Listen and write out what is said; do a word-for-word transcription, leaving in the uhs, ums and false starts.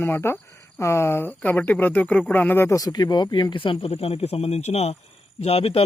అనమాట. కాబట్టి ప్రతి ఒక్కరు కూడా అన్నదాత సుఖీభవ, పిఎం కిసాన్ పథకానికి సంబంధించిన జాబితా.